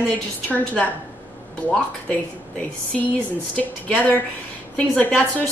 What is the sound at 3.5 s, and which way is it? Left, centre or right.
A woman's voice, centre.